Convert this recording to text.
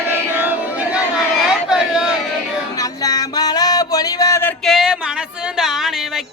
நல்ல மழை பொழிவதற்கே மனசு தானே.